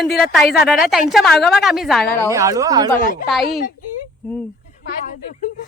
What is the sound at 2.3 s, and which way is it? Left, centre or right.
Speech, centre.